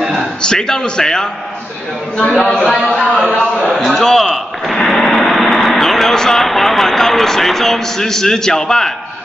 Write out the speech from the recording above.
谁倒入谁啊？请坐。浓硫酸缓缓倒入水中，时时搅拌。